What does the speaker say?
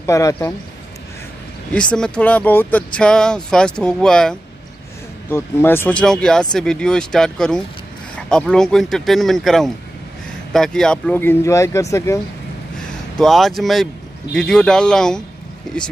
पा रहा था। इस समय थोड़ा बहुत अच्छा स्वास्थ्य हो हुआ है, तो मैं सोच रहा हूँ कि आज से वीडियो स्टार्ट करूँ, आप लोगों को इंटरटेनमेंट कराऊँ ताकि आप लोग एंजॉय कर सकें। तो आज मैं वीडियो डाल रहा हूँ। इस।